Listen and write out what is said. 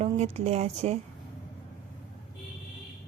घेतले असे.